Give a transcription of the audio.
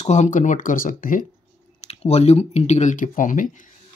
इसको हम कन्वर्ट कर सकते हैं वॉल्यूम इंटीग्रल के फॉर्म में।